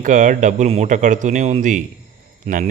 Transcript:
ఇంకా డబ్బులు మూట కడుతూనే ఉంది. నన్నే.